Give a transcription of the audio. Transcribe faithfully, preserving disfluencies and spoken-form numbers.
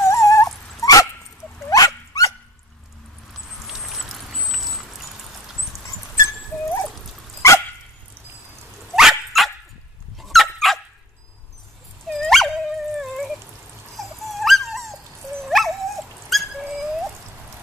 (no speech)